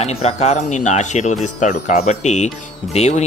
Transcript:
ప్రకారం నిన్ను ఆశీర్వదిస్తాడు. కాబట్టి దేవుని